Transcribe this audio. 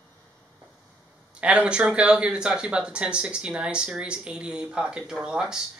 Adam with Trimco here to talk to you about the 1069 series ADA pocket door locks.